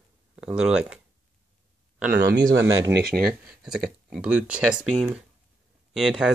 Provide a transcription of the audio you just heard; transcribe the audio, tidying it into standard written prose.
A little like, I don't know, I'm using my imagination here. It has like a blue chest beam. And it has